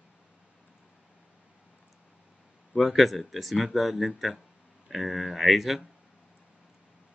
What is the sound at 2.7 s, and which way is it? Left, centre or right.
Speech, centre.